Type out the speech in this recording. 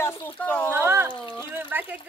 Asustó. No, y va que